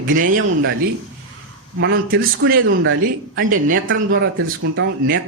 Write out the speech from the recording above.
జ్ఞేయం ఉండాలి, మనం తెలుసుకునేది ఉండాలి. అంటే నేత్రం ద్వారా తెలుసుకుంటాం.